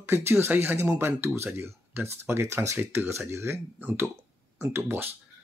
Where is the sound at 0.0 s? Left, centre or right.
Right.